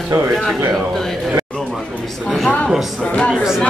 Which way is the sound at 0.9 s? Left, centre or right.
Centre.